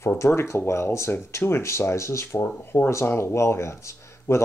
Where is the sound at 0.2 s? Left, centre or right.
Left.